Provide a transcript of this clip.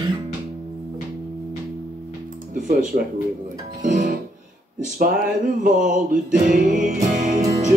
The first record we ever made. In spite of all the danger.